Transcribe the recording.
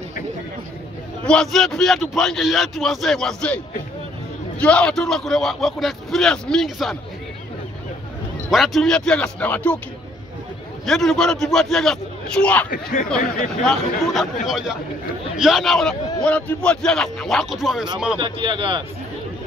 Wazee pia tupange yetu, wazee, wazee. Juu hao watoto wako na experience mingi sana. Wanatumia tear gas na watoki. Yetu ilikuwa inatibua tear gas. Chua! Hakuna kungoja. Yana wanatibua tear gas na wako tu wamesimama. Tear gas.